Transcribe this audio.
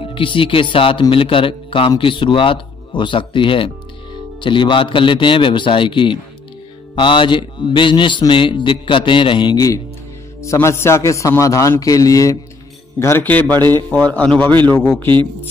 किसी के साथ मिलकर काम की शुरुआत हो सकती है। चलिए बात कर लेते हैं व्यवसाय की। आज बिजनेस में दिक्कतें रहेंगी। समस्या के समाधान के लिए घर के बड़े और अनुभवी लोगों की।